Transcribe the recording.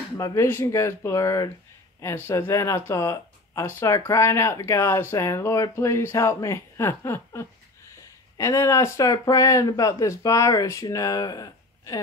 My vision goes blurred. And so then I thought, I started crying out to God saying, Lord, please help me. And then I started praying about this virus, you know.